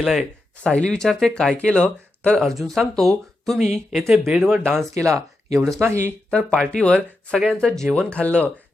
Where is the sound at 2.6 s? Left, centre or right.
Centre.